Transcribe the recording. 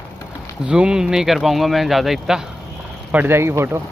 Zoom नहीं कर पाऊँगा मैं ज़्यादा, इतना फट जाएगी फ़ोटो।